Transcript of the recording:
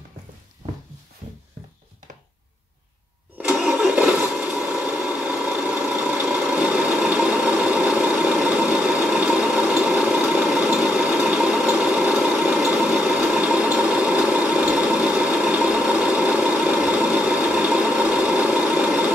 (no speech)